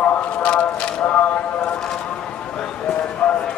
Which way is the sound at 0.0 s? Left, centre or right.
Left.